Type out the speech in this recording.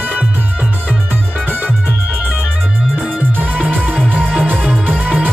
(no speech)